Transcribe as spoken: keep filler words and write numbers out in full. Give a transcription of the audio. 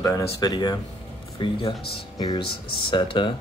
Bonus video for you guys. Here's Seta.